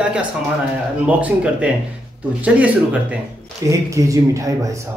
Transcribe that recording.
क्या क्या सामान आया, अनबॉक्सिंग करते हैं। तो चलिए शुरू करते हैं। 1 kg मिठाई भाई साहब।